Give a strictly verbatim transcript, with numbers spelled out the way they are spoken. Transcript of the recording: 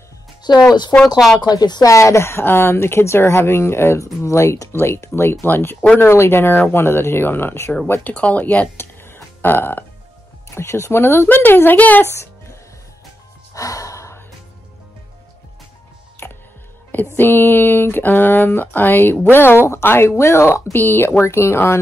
So it's four o'clock, like I said. Um, the kids are having a late, late, late lunch or an early dinner. One of the two. I'm not sure what to call it yet. Uh, it's just one of those Mondays, I guess. I think, um, I will, I will be working on